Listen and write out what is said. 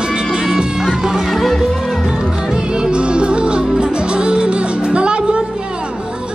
Selanjutnya.